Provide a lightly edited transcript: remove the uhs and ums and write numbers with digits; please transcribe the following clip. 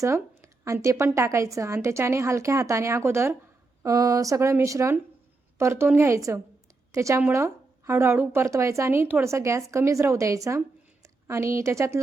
आणि ते पण टाकायचं आणि त्याच्याने हलक्या हाताने अगोदर सगळं मिश्रण परतून घ्यायचं. त्याच्यामुळं हळूहळू परतवायचं आणि थोडासा गॅस कमीच राहू द्यायचा आणि त्याच्यातलं.